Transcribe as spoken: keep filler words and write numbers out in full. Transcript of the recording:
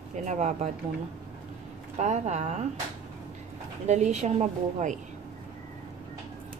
Pinababad muna. Para dali siyang mabuhay.